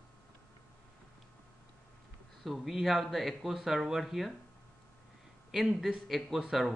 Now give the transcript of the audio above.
So we have the echo server here. In this echo server,